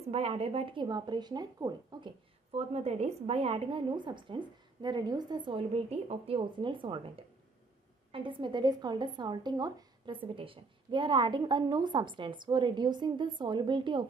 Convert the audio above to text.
By adiabatic evaporation and cooling. Okay. Fourth method is by adding a new substance that reduce the solubility of the original solvent. And this method is called as salting or precipitation. We are adding a new substance for reducing the solubility of